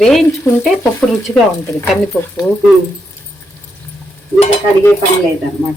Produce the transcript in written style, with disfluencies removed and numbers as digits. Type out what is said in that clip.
వేయించుకుంటే పప్పు రుచిగా ఉంటుంది కందిపప్పు. ఇంకా కడిగే పని లేదనమాట.